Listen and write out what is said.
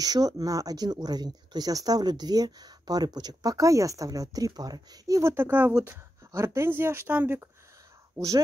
Еще на один уровень. То есть оставлю две пары почек. Пока я оставляю три пары. И вот такая вот гортензия штамбик уже.